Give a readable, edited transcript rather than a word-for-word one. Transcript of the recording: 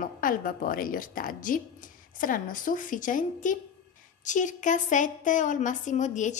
Al vapore gli ortaggi saranno sufficienti circa 7 o al massimo 10.